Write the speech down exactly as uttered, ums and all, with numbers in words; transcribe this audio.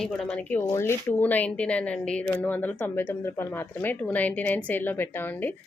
కూడా మనకి only two ninety nine అండి. రెండు వందల తొంభై తొమ్మిది రూపాయలు మాత్రమే. Two ninety nine సేల్లో పెట్టామండి.